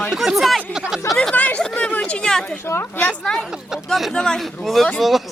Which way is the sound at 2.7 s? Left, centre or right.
Left.